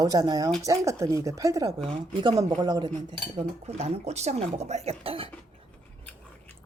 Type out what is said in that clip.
나오잖아요. 시장 갔더니 이걸 팔더라고요. 이것만 먹으려고 그랬는데 이거 놓고 나는 고추장이나 먹어봐야겠다.